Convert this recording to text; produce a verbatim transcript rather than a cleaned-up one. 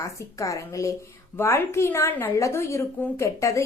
ராசிக்காரங்களே, வாழ்க்கைனா நல்லதும் இருக்கும், கெட்டதும்.